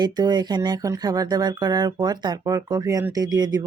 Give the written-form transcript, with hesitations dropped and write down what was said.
এই তো এখানে এখন খাবার দাবার করার পর তারপর কফি আনতে দিয়ে দিব।